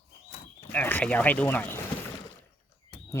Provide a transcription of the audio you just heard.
เขย่าให้ดูหน่อย